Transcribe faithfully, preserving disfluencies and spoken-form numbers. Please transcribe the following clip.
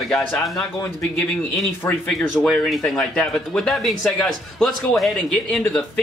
Guys, I'm not going to be giving any free figures away or anything like that, but with that being said, guys, let's go ahead and get into the